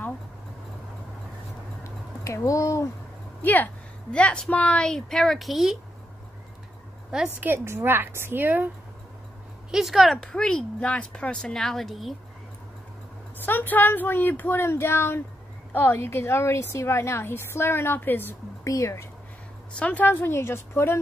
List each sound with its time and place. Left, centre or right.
2.2 s a woman's voice: left
3.4 s speech: left; by 5.8 s centre
7.3 s a woman's voice: right
9.7 s speech: centre
10.1 s speech: centre
13.4 s a woman's voice: left
18.6 s speech: left
19.8 s speech: centre